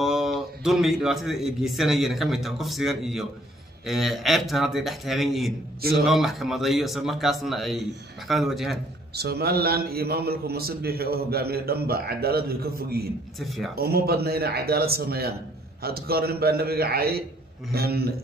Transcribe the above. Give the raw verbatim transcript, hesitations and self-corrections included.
Dulmi dhibaatada ay geysanayeen ka mid tahay kufsigan iyo ceebtan hadday dhex taagan yihiin in loo maxkamadeeyo, isla markaasna ay maxkamad wajahaan. Somaliland iyo maamulka Muuse Biixi oo hogaamiyo dhanba cadaalad way ka fog yihiin. Si fiican. Uma badna inay cadaalad sameeyaan. Hadda ka hor nin baa nabiga caayay.